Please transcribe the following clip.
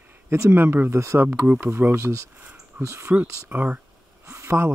It's a member of the subgroup of roses whose fruits are follicle.